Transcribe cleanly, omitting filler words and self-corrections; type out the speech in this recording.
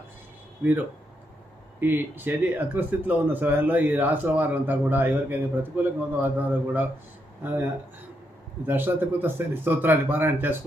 వీరు ఈ శని అక్రస్థితిలో ఉన్న సమయంలో ఈ రాశుల వారంతా కూడా ఎవరికైతే ప్రతికూలంగా ఉన్న వారంతా కూడా దశరథకృత శని స్తోత్రాన్ని పారాయణ.